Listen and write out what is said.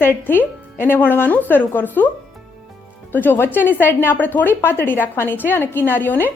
સાઈડથી એને વણવાનું શરૂ કરશું. તો જો, વચ્ચેની સાઈડને આપણે થોડી પાતળી રાખવાની છે અને કિનારીઓને.